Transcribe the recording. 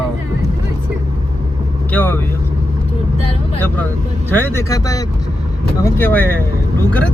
કેવો આવ્યો? જય દેખાતા શું કહેવાય, ડુંગર.